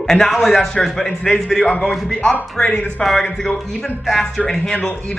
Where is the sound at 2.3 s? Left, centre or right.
Left.